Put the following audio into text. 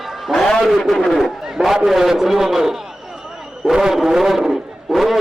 மாடு வெற்றி பெற்றது. மாட்டு செல்வம் ஒரு.